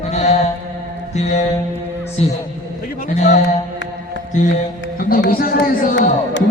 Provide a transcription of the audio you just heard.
하나, 둘, 셋. 하나, 둘. 감독, 이 상태에서.